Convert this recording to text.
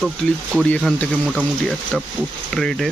তো ক্লিক করি এখান থেকে মোটামুটি একটা পোর্ট্রেটে।